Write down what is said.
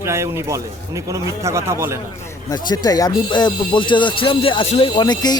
রায় উনি বলে, উনি কোনো মিথ্যা কথা বলে না। না, সেটাই আমি বলতে চাচ্ছিলাম যে আসলে অনেকেই।